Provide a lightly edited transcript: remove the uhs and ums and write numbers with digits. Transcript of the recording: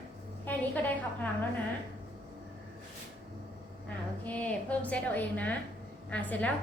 แค่นี้ก็ได้ขับพลังแล้วนะ โอเค เพิ่มเซตเอาเองนะ เสร็จแล้ว